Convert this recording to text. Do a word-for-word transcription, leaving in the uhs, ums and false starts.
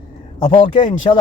അപ്പോൾ ഓക്കെ, ഇൻഷാ.